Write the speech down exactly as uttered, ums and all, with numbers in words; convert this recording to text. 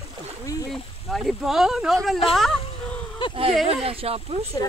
Oui. Oui. Elle est bonne, oh là là. Elle est bonne, j'ai un peu chaud.